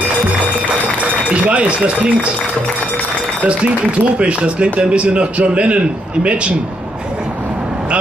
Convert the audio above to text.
Ich weiß, das klingt utopisch, das klingt ein bisschen nach John Lennon, Imagine.